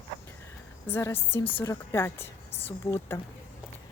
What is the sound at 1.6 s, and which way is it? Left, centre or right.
Speech, centre.